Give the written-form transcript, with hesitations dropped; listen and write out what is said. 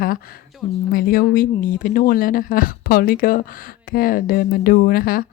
ไมลี่ก็วิ่งหนีไปนู่นแล้วนะคะ พอลลี่ก็แค่เดินมาดูนะคะ